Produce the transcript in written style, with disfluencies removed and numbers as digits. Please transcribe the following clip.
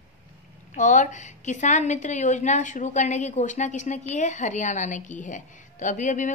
और किसान मित्र योजना शुरू करने की घोषणा किसने की है? हरियाणा ने की है। तो अभी अभी मैं